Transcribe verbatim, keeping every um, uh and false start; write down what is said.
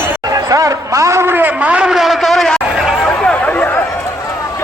Sir, மாடுபிடி மாடுபிடி தவிர.